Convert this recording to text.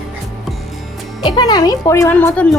এখানে আমি পরিমাণ মতো।